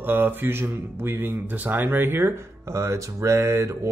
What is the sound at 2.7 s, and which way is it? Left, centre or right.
Speech, right.